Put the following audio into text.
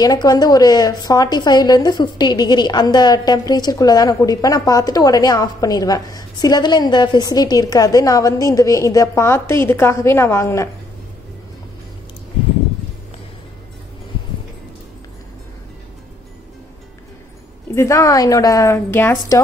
எனக்கு வந்து ஒரு 45லேருந்து 50 டிகிரி அந்த டெம்பரேச்சருக்குள்ளே தான் நான் குடிப்பேன். நான் பார்த்துட்டு உடனே ஆஃப் பண்ணிடுவேன். சிலதில் இந்த ஃபெசிலிட்டி இருக்காது. நான் வந்து இதை பார்த்து இதுக்காகவே நான் வாங்கினேன். இதுதான் என்னோட கேஸ் ஸ்டவ்.